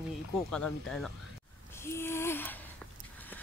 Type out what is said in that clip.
に行こうかなみたいな。ひえ。